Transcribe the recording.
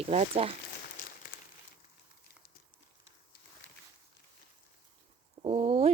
อีกแล้วจ้ะ โอ้ย